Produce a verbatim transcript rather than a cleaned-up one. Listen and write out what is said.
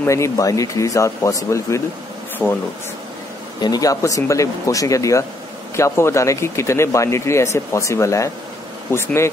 Many binary trees are possible with four nodes. यानी कि आपको सिंपल एक क्वेश्चन क्या दिया कि आपको बताना है कि कितने बाइनरी ट्री ऐसे पॉसिबल है उसमें।